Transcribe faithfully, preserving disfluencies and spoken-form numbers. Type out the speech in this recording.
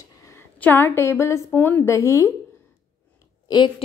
चार table spoon दही, एक।